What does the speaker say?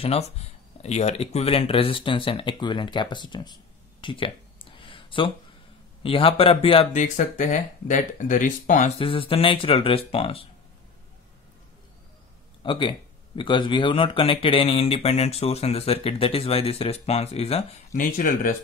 Of your equivalent resistance and equivalent capacitance. ठीक है, सो यहां पर अभी आप देख सकते हैं that the response, this is the natural response, okay, because we have not connected any independent source in the circuit, that is why this response is a natural response.